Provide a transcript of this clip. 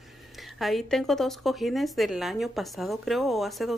Ahí tengo dos cojines del año pasado, creo, o hace 2